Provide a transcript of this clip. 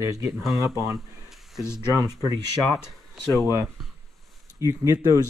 They was getting hung up on because this drum's pretty shot. So you can get those.